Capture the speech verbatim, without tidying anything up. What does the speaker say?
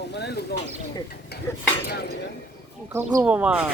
มาได้ลูกน้อง เขาคือบ่มา